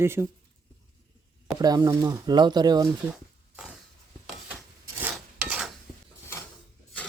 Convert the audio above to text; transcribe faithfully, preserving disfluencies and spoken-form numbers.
દઈશું. આપણે આમનામાં હલાવતા રહેવાનું છે.